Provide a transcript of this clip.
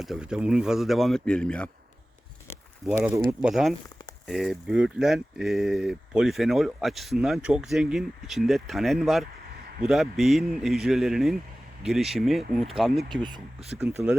Tabii, bunun fazla devam etmeyelim ya. Bu arada unutmadan böğürtlen polifenol açısından çok zengin. İçinde tanen var. Bu da beyin hücrelerinin gelişimi, unutkanlık gibi sıkıntıları.